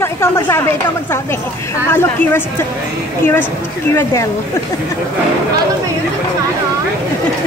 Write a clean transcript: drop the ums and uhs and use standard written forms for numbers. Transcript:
Ikaw magsabi, ikaw magsabi. Follow Kira Del. Follow my YouTube channel.